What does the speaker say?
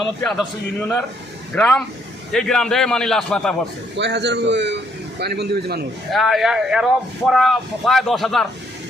আদর্শ ইউনিয়নের গ্রাম, এই গ্রামটাই মানে লাশ পাতা পড়ছে। কয় হাজার পানিবন্দী হয়েছে মানুষ? এরও প্রায় 10,000।